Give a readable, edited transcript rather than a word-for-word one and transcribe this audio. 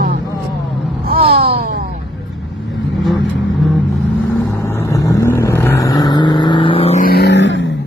Oh.